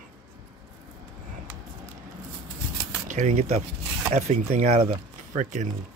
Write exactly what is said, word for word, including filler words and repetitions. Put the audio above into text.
Can't even get the effing thing out of the frickin'